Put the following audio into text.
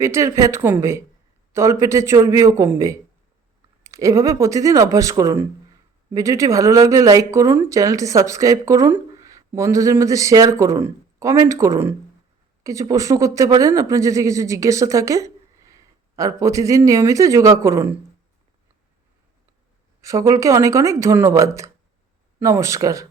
পেটের ফ্যাট কমবে, তলপেটের চর্বিও কমবে। এভাবে প্রতিদিন অভ্যাস করুন। ভিডিওটি ভালো লাগলে লাইক করুন, চ্যানেলটি সাবস্ক্রাইব করুন, বন্ধুদের মধ্যে শেয়ার করুন, কমেন্ট করুন। কিছু প্রশ্ন করতে পারেন আপনার যদি কিছু জিজ্ঞাসা থাকে। আর প্রতিদিন নিয়মিত যোগা করুন। সকলকে অনেক অনেক ধন্যবাদ। নমস্কার।